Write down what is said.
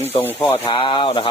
ตรงข้อเท้านะครับ